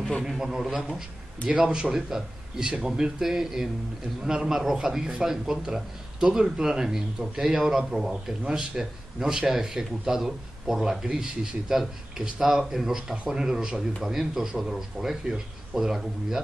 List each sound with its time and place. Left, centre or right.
0.4 s a man's voice: centre
1.5 s a man's voice: right